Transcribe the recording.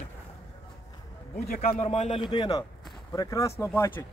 Будь-яка нормальна людина прекрасно бачить.